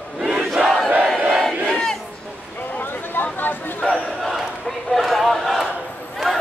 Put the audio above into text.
Mücadelemiz. Bir kez daha.